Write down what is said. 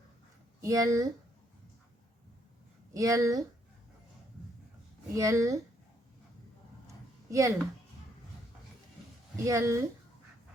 L L L L L.